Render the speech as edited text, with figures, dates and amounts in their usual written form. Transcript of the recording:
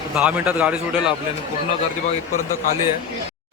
10 मिनिटात गाडी सुटेल आपली आणि पूर्ण गर्दी बघ इथपर्यंत खाली आहे.